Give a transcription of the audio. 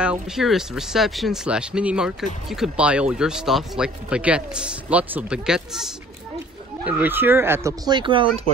Here is the reception slash mini market. You could buy all your stuff like baguettes, lots of baguettes. And we're here at the playground where